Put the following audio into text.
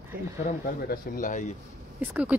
शर्म कर बेटा, शिमला है ये। इसको कुछ।